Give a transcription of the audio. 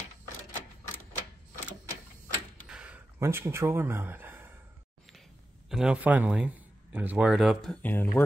Winch controller mounted. And now finally, it is wired up and working.